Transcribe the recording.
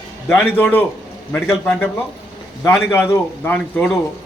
దాని తోడు medical point, దాని కాదు దానికి తోడు.